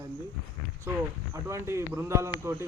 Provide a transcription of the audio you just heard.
So అటువంటి బృందాలతోటి.